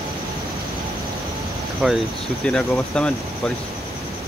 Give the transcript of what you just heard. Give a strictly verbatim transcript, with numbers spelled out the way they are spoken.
खै सुतिरहेको अवस्थामा।